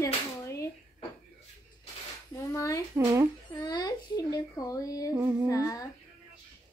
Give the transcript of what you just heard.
Mama,